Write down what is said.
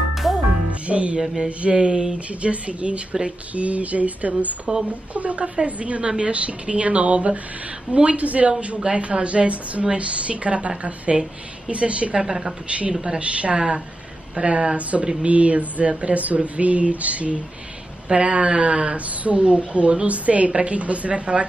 Bom dia, minha gente! Dia seguinte por aqui, já estamos como? Com meu cafezinho na minha xicrinha nova. Muitos irão julgar e falar: Jéssica, isso não é xícara para café, isso é xícara para cappuccino, para chá, para sobremesa, para sorvete, para suco, não sei para quem que você vai falar.